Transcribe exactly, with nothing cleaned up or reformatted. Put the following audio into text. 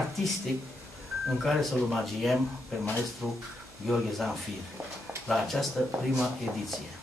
Artistic în care să-l omagiem pe maestru Gheorghe Zamfir la această primă ediție.